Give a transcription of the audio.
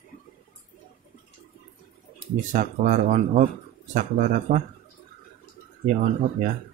Ini saklar on off, saklar apa ya, on off ya.